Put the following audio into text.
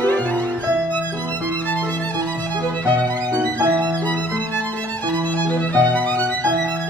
(no speech)